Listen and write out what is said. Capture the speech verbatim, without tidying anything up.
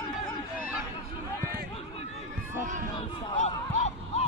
Fuck myself.